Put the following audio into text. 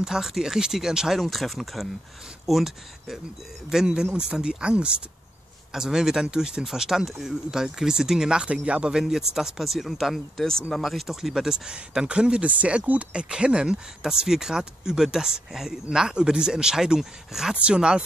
Tag die richtige Entscheidung treffen können. Und wenn uns dann die Angst, also wenn wir dann durch den Verstand über gewisse Dinge nachdenken, ja, aber wenn jetzt das passiert und dann das und dann mache ich doch lieber das, dann können wir das sehr gut erkennen, dass wir gerade über diese Entscheidung rational